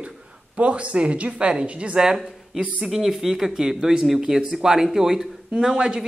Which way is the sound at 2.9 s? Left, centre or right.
Centre.